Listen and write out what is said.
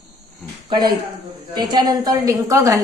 कढईत. त्याच्यानंतर डिंक घालणार.